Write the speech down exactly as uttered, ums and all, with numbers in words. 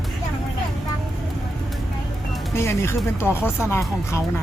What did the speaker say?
นี่อันนี้คือเป็นตัวโฆษณาของเขานะ